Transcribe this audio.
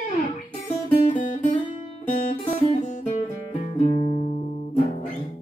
(no speech)